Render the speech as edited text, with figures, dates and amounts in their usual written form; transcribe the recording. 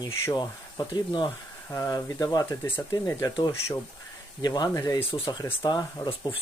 Що потрібно віддавати десятини для того, щоб Євангелія Ісуса Христа розповсюджувалося.